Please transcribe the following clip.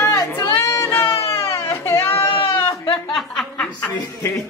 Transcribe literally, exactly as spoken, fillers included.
Twin! Yeah. You see?